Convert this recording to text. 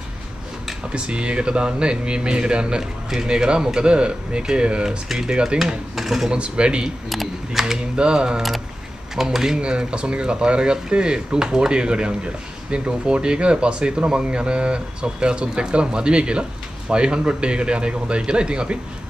අපි C එකට දාන්න NVMe එකට යන්න තීරණය කරා. මොකද මේකේ ස්පීඩ් එක අතින් පර්ෆෝමන්ස් වැඩි. ඉතින් ඒ හින්දා මම මුලින් කසුන් එක කතා කරගත්තේ 240 එකට යන්න කියලා. ඉතින් 240 එක පස්සේ හිතුණා මං යන සොෆ්ට්වෙයාර්ස් උත් එක්කලා මදි වෙයි කියලා. 500 එකට යන එක හොඳයි කියලා. ඉතින් අපි